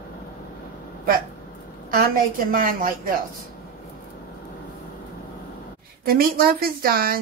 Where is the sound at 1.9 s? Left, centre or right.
Right.